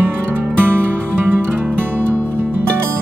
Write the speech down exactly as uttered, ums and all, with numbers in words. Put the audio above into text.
(no speech)